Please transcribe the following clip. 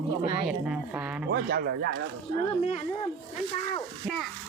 นี่เป็นเห็ดนางฟ้านะคะ โอ้ยจังเลยยายแล้ว ลืมแม่ลืมนั่นเจ้าแม่